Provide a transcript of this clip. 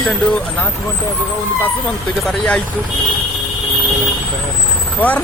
4 ಗಂಟೆ ಆಗುವಾಗ ಒಂದು ಬಸ್ ಬಂತು, ಈಗ ಸರಿ ಆಯಿತು.